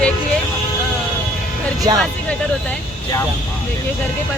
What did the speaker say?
देखिए, घर के पास ही गटर होता है। देखिए, घर के पास।